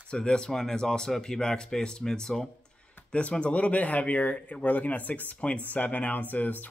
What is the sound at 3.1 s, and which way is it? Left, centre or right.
Speech, left.